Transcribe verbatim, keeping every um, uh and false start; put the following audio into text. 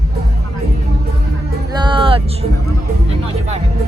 เลิศ